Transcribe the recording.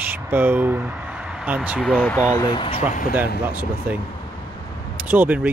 Wishbone, anti-roll bar link, trapod end, that sort of thing. It's all been